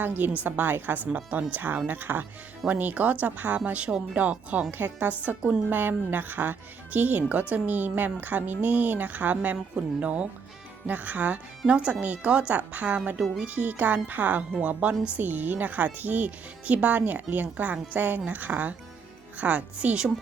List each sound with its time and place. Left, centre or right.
0.2 s speech: right
5.6 s speech: right
13.1 s speech: centre
13.4 s speech: right